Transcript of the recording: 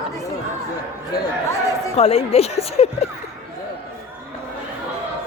Kaleyi bile geçemedi.